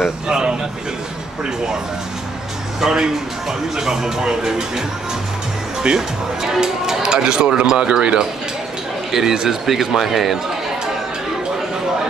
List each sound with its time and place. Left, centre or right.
0.0 s speech: centre
2.8 s speech: centre
5.9 s speech: centre; by 8.2 s right
9.1 s speech: centre